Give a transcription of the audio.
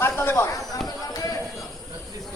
তালে।